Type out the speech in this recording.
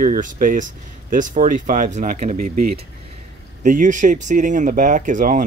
Space, this 45 is not going to be beat. The U-shaped seating in the back is all in